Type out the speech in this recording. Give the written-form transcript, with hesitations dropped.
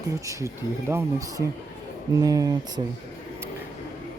Включити їх, да, вони всі не цей.